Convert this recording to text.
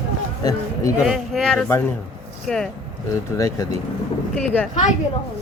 এই করো। হে আর বাড়ি নিয়ে কে? একটু রাইখা দিই। কিলিগা? খাইবে না।